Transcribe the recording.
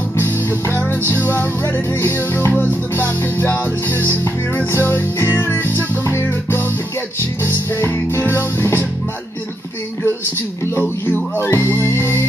To the parents who are ready to hear the worst about their daughter's disappearance. So it nearly took a miracle to get you to stay. It only took my little fingers to blow you away.